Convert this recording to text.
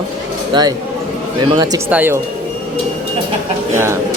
Tay, may mga chicks tayo. Yeah.